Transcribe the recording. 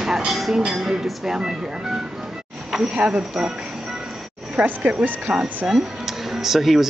Hatch Sr. moved his family here. We have a book, Prescott, Wisconsin. So he was